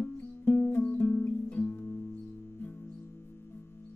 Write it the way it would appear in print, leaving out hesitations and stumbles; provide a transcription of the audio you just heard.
(no speech)